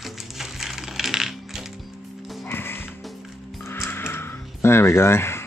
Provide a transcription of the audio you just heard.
There we go.